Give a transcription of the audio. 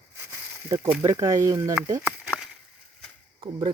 అంటే కొబ్బరికాయ ఉందంటే కొబ్బరి.